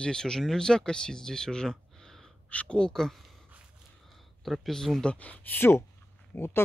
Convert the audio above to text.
Здесь уже нельзя косить, здесь уже школка трапезунда. Все, вот так.